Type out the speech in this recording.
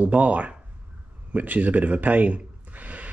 bar, which is a bit of a pain.